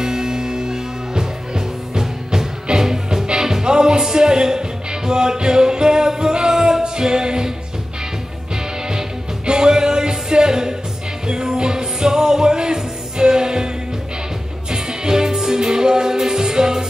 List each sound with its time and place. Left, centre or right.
0.0 s music: right
9.5 s music: right
14.7 s music: right